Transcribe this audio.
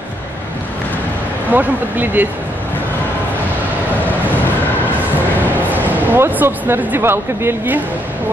Можем подглядеть. Вот, собственно, раздевалка Бельгии.